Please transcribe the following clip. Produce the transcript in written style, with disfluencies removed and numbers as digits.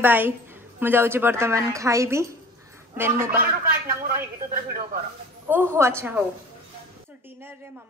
ବାଇ, ମୁଁ ଯାଉଛି ବର୍ତ୍ତମାନ ଖାଇବି, ଦେନ୍ ମୁଁ ଓହୋ, ଆଚ୍ଛା, ହଉ। ଡିନରରେ।